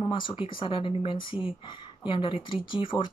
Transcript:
Memasuki kesadaran dimensi yang dari 3G, 4G.